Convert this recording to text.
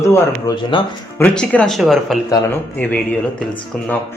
బుధవారం రోజున వృశ్చిక రాశి వారి ఫలితాలను ఈ వీడియోలో తెలుసుకుందాం.